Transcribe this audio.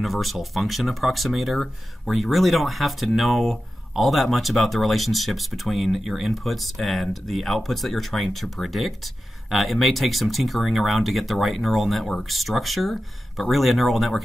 Universal function approximator, where you really don't have to know all that much about the relationships between your inputs and the outputs that you're trying to predict. It may take some tinkering around to get the right neural network structure, but really a neural network